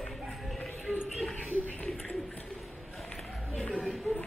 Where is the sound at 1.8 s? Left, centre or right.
Left.